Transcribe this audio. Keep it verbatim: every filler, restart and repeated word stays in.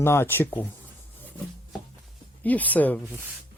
На чеку. І все.